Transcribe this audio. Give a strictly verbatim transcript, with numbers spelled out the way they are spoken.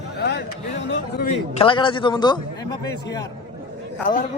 খেলা খেলা জিতবো বন্ধু?